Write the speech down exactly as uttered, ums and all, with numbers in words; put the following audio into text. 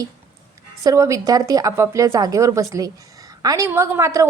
सर्व विद्यार्थी आपापल्या जागेवर बसले आणि मग मात्र.